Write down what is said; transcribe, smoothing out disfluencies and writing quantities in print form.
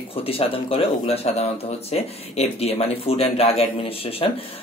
ক্ষতি সাধন করে, ওগুলা সাধারণত হচ্ছে এফডিএ মানে food and drug administration.